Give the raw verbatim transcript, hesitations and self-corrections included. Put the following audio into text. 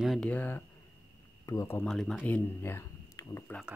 Dia dua koma lima in ya untuk belakang.